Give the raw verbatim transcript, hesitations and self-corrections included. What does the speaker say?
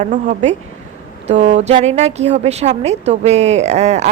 হবে। তো জানি না কি হবে সামনে, তবে।